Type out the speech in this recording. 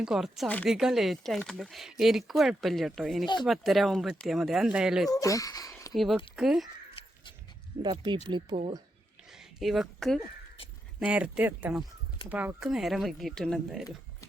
കുറച്ചധികം ലേറ്റായിട്ടുണ്ട്. എനിക്ക് കുഴപ്പമില്ല കേട്ടോ, എനിക്ക് 10:30 ആകുമ്പോൾ എത്തിയാൽ മതി, എന്തായാലും എത്തും. ഇവക്ക് എന്താ പീപ്പിളിപ്പൂവ്, ഇവക്ക് നേരത്തെ എത്തണം. അപ്പോൾ അവൾക്ക് നേരം വൈകിട്ടുണ്ട് എന്തായാലും.